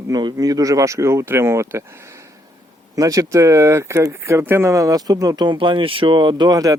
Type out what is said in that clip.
Ну, мені дуже важко його утримувати. Значить, картина наступна в тому плані, що догляд.